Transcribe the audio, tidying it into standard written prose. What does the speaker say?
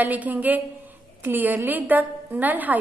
लिखेंगे? Clearly the null.